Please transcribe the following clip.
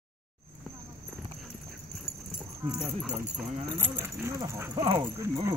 The other dog's going on another hole. Oh, good move.